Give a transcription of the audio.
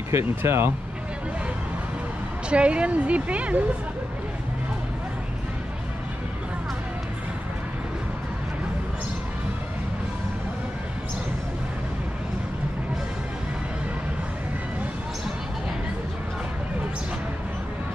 Couldn't tell. Trade in the pins.